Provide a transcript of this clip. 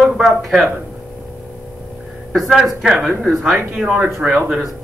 About Kevin. It says Kevin is hiking on a trail that is